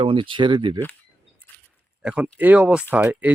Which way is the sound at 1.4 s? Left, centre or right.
Right.